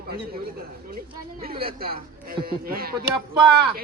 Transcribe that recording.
Ganpati Bappa.